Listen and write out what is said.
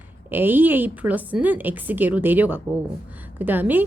AA 플러스는 X계로 내려가고 그 다음에